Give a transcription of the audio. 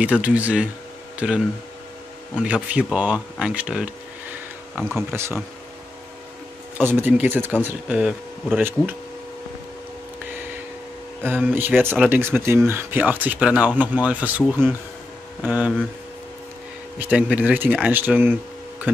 Düse drin und ich habe 4 Bar eingestellt am Kompressor. Also mit dem geht es jetzt ganz oder recht gut. Ich werde es allerdings mit dem P80 Brenner auch nochmal versuchen. Ich denke, mit den richtigen Einstellungen